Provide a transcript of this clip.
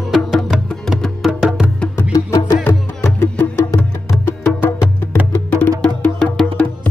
Wi go tek ova.